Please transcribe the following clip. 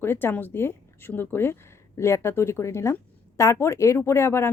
করে চামচ দিয়ে সুন্দর করে লেয়ারটা তৈরি করে নিলাম। তারপর এর উপরে আবার।